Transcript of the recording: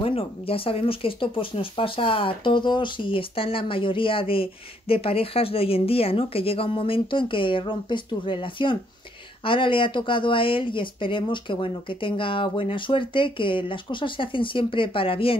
Bueno, ya sabemos que esto pues nos pasa a todos y está en la mayoría de parejas de hoy en día, ¿no? Que llega un momento en que rompes tu relación. Ahora le ha tocado a él y esperemos que, bueno, que tenga buena suerte, que las cosas se hacen siempre para bien.